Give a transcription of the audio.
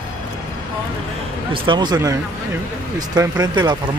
Estamos está enfrente de la farmacia.